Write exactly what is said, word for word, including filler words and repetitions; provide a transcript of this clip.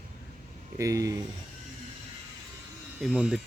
এই এই মন্দির।